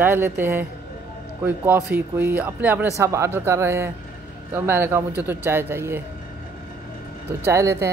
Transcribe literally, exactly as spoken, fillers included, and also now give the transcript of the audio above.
चाय लेते हैं, कोई कॉफ़ी, कोई अपने अपने सब आर्डर कर रहे हैं। तो मैंने कहा मुझे तो चाय चाहिए, तो चाय लेते हैं।